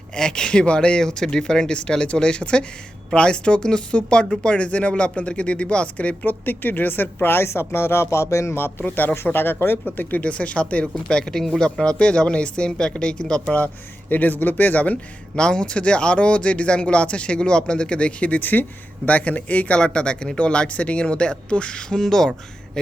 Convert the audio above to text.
একেবারে হচ্ছে ডিফারেন্ট স্টাইলে চলে এসেছে। প্রাইসটাও কিন্তু super duper reasonable আপনাদেরকে দিয়ে দিব। আজকের এই প্রত্যেকটি ড্রেসের প্রাইস আপনারা পাবেন মাত্র 1300 টাকা করে। প্রত্যেকটি ড্রেসের সাথে এরকম প্যাকেটিংগুলো আপনারা পেয়ে যাবেন। এই সেম প্যাকেটেই কিন্তু আপনারা এই ড্রেসগুলো পেয়ে যাবেন। না হচ্ছে যে আরও যে ডিজাইনগুলো আছে সেগুলো আপনাদেরকে দেখিয়ে দিচ্ছি। দেখেন এই কালারটা দেখেন, এটাও লাইট সেটিংয়ের মধ্যে এত সুন্দর।